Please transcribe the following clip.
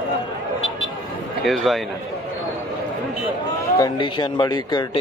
इस भाई ने कंडीशन बड़ी।